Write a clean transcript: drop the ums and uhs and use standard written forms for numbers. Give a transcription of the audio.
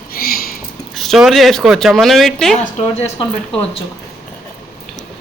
Store చేసుకోవచ్చా మనం వీటిని? స్టోర్ చేసుకొని పెట్టుకోవచ్చు.